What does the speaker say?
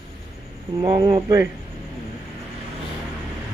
Mongo pe.